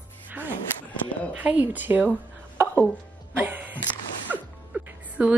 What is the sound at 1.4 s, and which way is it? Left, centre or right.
A woman's voice, centre.